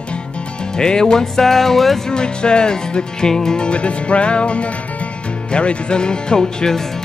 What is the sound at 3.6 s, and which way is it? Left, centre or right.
Music, left.